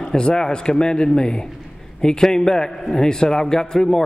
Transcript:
as thou hast commanded me. He came back and he said, I've got through Mark.